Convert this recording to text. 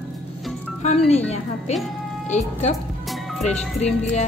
हमने यहाँ पे 1 cup fresh cream लिया।